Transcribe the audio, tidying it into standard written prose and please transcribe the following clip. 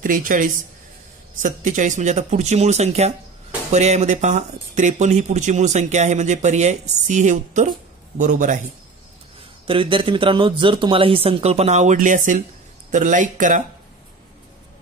43, 47 म्हणजे आता पुढची मूळ संख्या पर्यायामध्ये पहा, 53 ही पुढची मूळ संख्या आहे, म्हणजे पर्याय सी हे उत्तर बरोबर आहे. तर विद्यार्थी मित्रांनो, जर तुम्हाला ही संकल्पना आवडली असेल तर लाईक करा.